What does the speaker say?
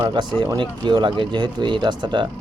কাছে অনেক প্রিয় লাগে, যেহেতু এই রাস্তাটা।